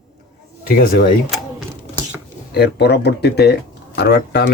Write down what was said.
ঠিক আছে ভাই, এর পরবর্তীতে আরও একটা আমি।